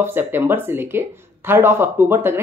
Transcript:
सितंबर से लेके 3 अक्टूबर तक।